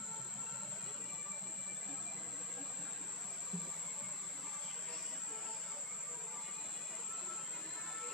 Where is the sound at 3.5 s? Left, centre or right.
Centre.